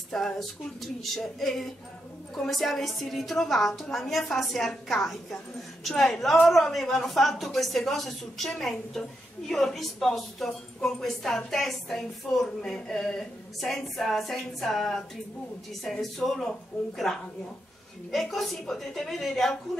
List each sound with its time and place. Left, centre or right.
0.1 s a woman's voice: centre